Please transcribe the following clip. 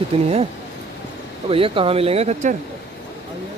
इतनी है तो भैया कहाँ मिलेंगे खच्चर?